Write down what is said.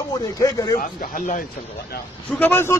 Saboda ya kai gare ku. Shugaban.